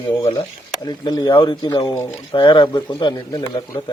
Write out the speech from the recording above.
ಹೋಗಲ್ಲ. ಆ ನಿಟ್ಟಿನಲ್ಲಿ ಯಾವ ರೀತಿ ನಾವು ತಯಾರಾಗಬೇಕು ಅಂತ ಆ ನಿಟ್ಟಿನಲ್ಲಿ ಎಲ್ಲ ಕೂಡ.